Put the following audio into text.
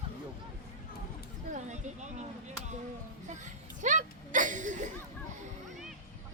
하나, 둘, 셋.